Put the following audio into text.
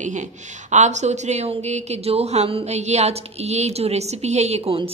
हैं। आप सोच रहे होंगे कि जो हम ये आज ये जो रेसिपी है ये कौन।